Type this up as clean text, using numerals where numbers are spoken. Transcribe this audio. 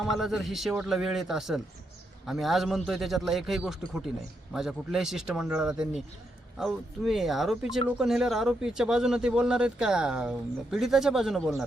आम्हाला जर ही शेवटला वेळ येत असेल, आम्ही आज म्हणतोय त्याच्यातला एकही गोष्ट खोटी नाही. माझ्या कुठल्याही शिष्टमंडळाला त्यांनी, अहो तुम्ही आरोपीचे लोक नेल्यावर आरोपीच्या बाजूनं ते बोलणार आहेत का पीडिताच्या बाजूनं बोलणार?